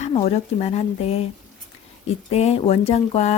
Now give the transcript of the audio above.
어렵기만 한데 이때 원장과